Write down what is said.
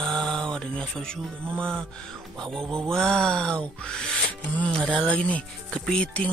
Wow, ada dinosaurus juga, Mama. Wow, wow, wow, wow. Ada lagi nih, kepiting.